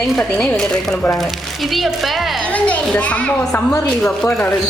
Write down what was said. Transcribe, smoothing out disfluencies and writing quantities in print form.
Time பார்த்தீங்கன்னா இவங்க try பண்ண போகிறாங்க. இது எப்ப? இந்த சம்பவம் சம்மர் லீவ் அப்போ நடந்துச்சு.